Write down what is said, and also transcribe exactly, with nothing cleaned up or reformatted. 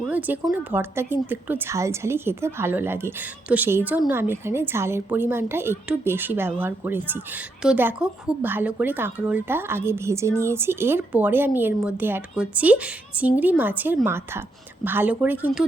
যে কোনো ভর্তা কিন্তু একটু ঝাল ঝালই খেতে ভালো লাগে, তো সেই জন্য আমি এখানে ঝালের পরিমাণটা একটু বেশি ব্যবহার করেছি। তো দেখো খুব ভালো করে কাঁকরোলটা আগে ভেজে নিয়েছি, এরপরে আমি এর মধ্যে অ্যাড করছি চিংড়ি মাছের মাথা। ভালো করে কিন্তু।